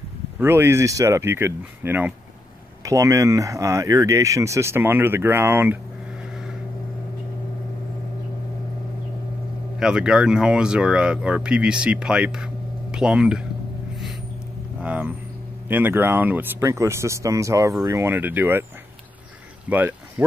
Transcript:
Real easy setup. You could, you know, plumb in irrigation system under the ground, have a garden hose or a PVC pipe plumbed in the ground with sprinkler systems, however we wanted to do it. But